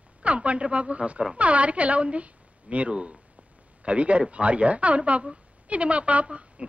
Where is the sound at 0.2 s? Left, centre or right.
Right.